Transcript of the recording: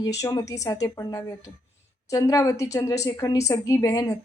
યશોમતી સાથે પરણાવ્યો હતો. ચંદ્રાવતી ચંદ્રશેખરની સગી બહેન હતી.